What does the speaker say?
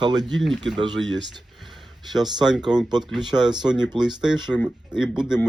Холодильники даже есть. Сейчас Санька, он подключає Sony PlayStation, і будемо.